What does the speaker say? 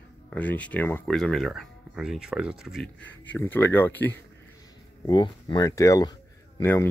A gente tem uma coisa melhor. A gente faz outro vídeo. Achei muito legal aqui o martelo, né?